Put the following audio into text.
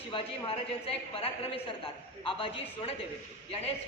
शिवाजी महाराजांचा एक पराक्रमी सरदार आबाजी सोनदेवे याने.